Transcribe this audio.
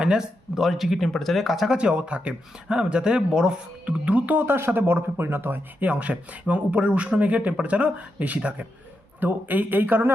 -10 degree টেম্পারেচারের কাছাকাছি থাকে, হ্যাঁ, যাতে বরফ দ্রুততার সাথে বরফে পরিণত হয় এই অংশে, এবং উপরের উষ্ণ মেঘের টেম্পারেচারও বেশি থাকে। তো এই কারণে।